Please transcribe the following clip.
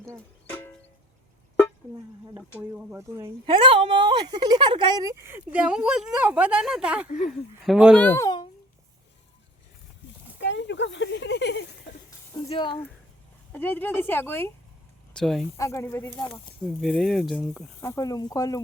હેડો અમા યાર, કઈ રી હું બોલતી તો હબતા નતા. બોલ બોલ. કઈ શું ખબર નહીં. જો હજુ એટલી બધી શાગોઈ. જોઈ. આ ઘણી બધી લાવો. ઊભી રહી, ઝૂમ કર. આખો લુમખો.